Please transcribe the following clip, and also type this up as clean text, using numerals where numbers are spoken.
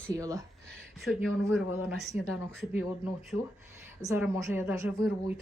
Сіла. Сьогодні он вирвала на сніданок собі одну цю. Зараз, може, я навіть вирву і.